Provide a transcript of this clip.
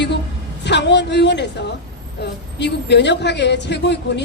미국 상원 의원에서 미국 면역학의 최고의 권위.